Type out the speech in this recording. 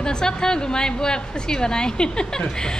सब ठाउँ घुमाएँ, बुवा खुसी बनाएँ।